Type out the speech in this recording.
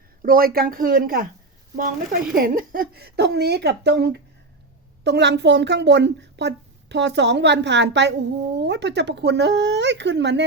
โรยกลางคืนค่ะ มองไม่ค่อยเห็น ตรงนี้กับตรงลังโฟมข้างบน พอ2 วันผ่านไปโอ้โหพระเจ้าประคุณเอ้ยขึ้นมาแน่